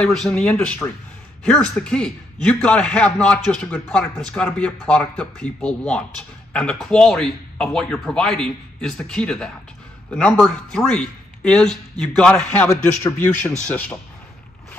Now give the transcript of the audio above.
In the industry. Here's the key. You've got to have not just a good product, but it's got to be a product that people want. And the quality of what you're providing is the key to that. The number three is you've got to have a distribution system.